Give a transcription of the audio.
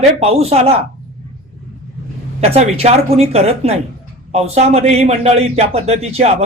पाऊस आला त्याचा विचार कुणी करत नाही. पावसामध्ये ही मंडळी त्या पद्धतीची.